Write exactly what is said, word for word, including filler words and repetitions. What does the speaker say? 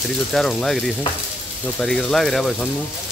जो तैयार होने लग रही है, जो कारीगर लग रहा है भाई सानू।